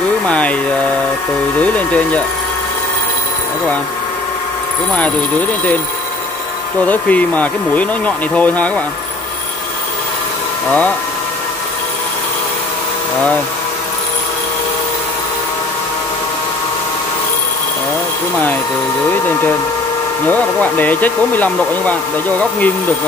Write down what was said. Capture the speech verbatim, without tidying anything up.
Cứ mài từ dưới lên trên vậy. Đó các bạn. Cứ mài từ dưới lên trên cho tới khi mà cái mũi nó nhọn thì thôi ha các bạn. Đó. Rồi. Đó, cứ mài từ dưới lên trên. Nhớ là các bạn để chếch bốn mươi lăm độ nha các bạn, để cho góc nghiêng được.